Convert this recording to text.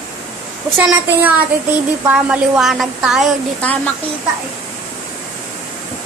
Buksan natin yung ating TV para maliwanag tayo. Hindi tayo makita eh.